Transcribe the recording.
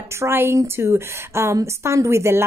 Trying to stand with the